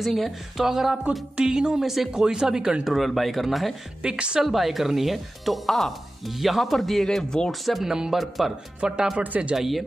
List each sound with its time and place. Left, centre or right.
0.0 s speech: centre
0.7 s speech: centre
1.8 s speech: centre
2.8 s speech: centre
4.1 s speech: right
4.4 s speech: centre
7.8 s speech: centre
8.8 s speech: centre
9.2 s speech: right
9.6 s speech: centre